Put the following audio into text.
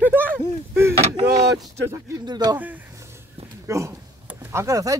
야, 진짜 찾기 힘들다. 야. 아까 사이즈.